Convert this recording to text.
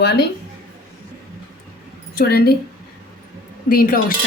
చూడండి, దీంట్లో ఒక.